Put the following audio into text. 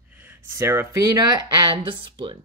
Serafina and the Splint.